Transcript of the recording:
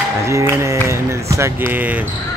Allí viene en el saque.